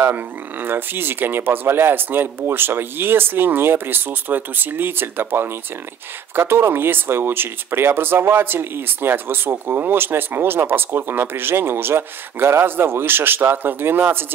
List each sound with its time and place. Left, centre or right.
0.0 s speech: right